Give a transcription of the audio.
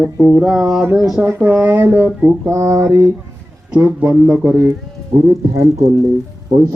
পুরাণ সকল পুকারি। চোখ বন্ধ করে গুরু ধ্যান করলে ওই।